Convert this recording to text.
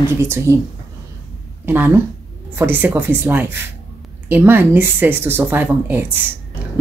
Give it to him. And I know, for the sake of his life. A man needs sex to survive on earth.